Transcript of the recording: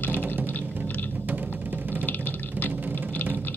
(no speech)